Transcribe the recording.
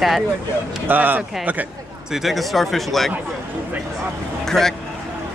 That. That's okay. Okay. So you take the starfish leg, crack.